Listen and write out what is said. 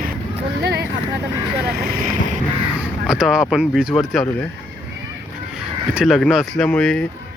बंद नाही, आपण आता बीचवर आलो. आता आपण बीचवरती आलेलो आहे. इथे लग्न असल्यामुळे.